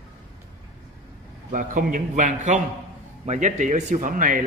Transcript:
Và không những vàng không mà giá trị ở siêu phẩm này.